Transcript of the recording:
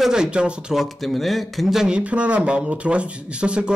투자자 입장으로서 들어갔기 때문에 굉장히 편안한 마음으로 들어갈 수 있었을.